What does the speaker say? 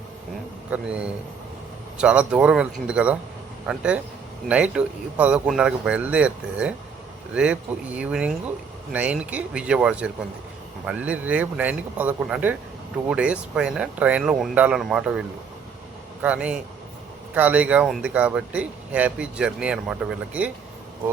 కానీ చాలా దూరం వెళ్తుంది కదా. అంటే నైట్ 11:30కి బయలుదేరితే రేపు ఈవినింగ్ 9కి విజయవాడ చేరుకుంది. మళ్ళీ రేపు 9కి 11, అంటే 2 డేస్ పైన ట్రైన్లో ఉండాలన్నమాట వీళ్ళు. కానీ ఖాళీగా ఉంది కాబట్టి హ్యాపీ జర్నీ అనమాట వీళ్ళకి.